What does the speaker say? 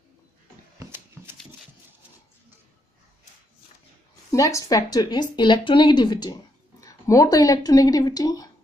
Next factor is electronegativity. More the electronegativity,